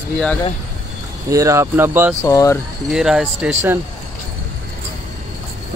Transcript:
भी आ गए। ये रहा अपना बस और ये रहा स्टेशन।